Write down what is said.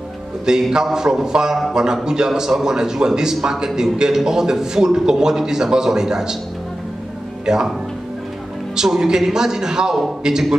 They come from far, wanakuja hapa sababu wanajua this market they will get all the food commodities ambazo wanahitaji. Yeah. So you can imagine how it could.